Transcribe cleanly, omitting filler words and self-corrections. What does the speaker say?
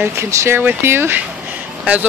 I can share with you. As